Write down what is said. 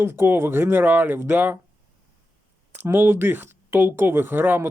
Совкових генералів, да? Молодих, толкових, грамотних.